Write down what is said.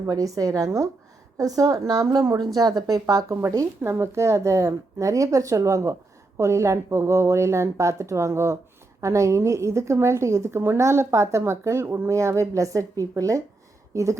படி செய்கிறாங்க. ஸோ நாமளும் முடிஞ்சால் அதை போய் பார்க்கும்படி நமக்கு அதை நிறைய பேர் சொல்லுவாங்க, ஹோலி லேண்ட் போங்கோ, ஹோலி லேண்ட் பார்த்துட்டு வாங்கோ. ஆனால் இனி இதுக்கு மேல்ட்டு இதுக்கு முன்னால் பார்த்த மக்கள் உண்மையாகவே பிளஸட் பீப்புளு. இதுக்கு.